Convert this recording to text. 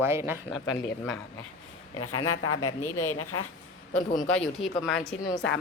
วยนะนัดวันเหรียญมานะนี่นะคะ หน้าตาแบบนี้เลยนะคะ ต้นทุนก็อยู่ที่ประมาณชิ้นหนึ่ง3